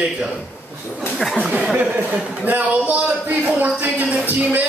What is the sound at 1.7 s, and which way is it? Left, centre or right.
A woman's voice, right.